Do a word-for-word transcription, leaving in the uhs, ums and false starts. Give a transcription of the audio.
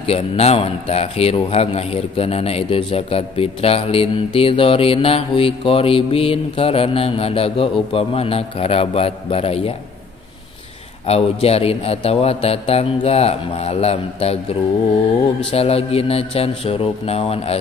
Naon takhiruha ngahirkeunana itu zakat fitrah lintidhori nahwi qaribin karena ngadago upamana karabat baraya au jarin atawa tatangga malam tagrub salagina can surup naon.